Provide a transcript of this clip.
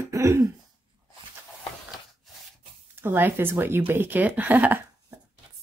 Life is what you bake it.